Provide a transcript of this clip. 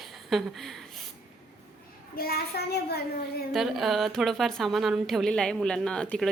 ग्लासाने बनवले. तर थोडंफार सामान आणून ठेवलेलं आहे मुलांना तिकडं.